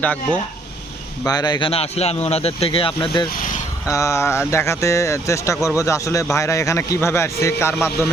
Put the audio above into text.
ডাকবো। ভাইরা এখানে আসলে আমি ওনাদের থেকে আপনাদের দেখাতে চেষ্টা করব যে আসলে ভাইরা এখানে কিভাবে আসছে, কার মাধ্যমে।